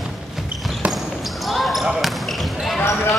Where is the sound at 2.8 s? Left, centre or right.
Left.